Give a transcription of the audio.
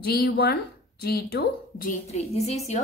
G1, G2, G3. This is your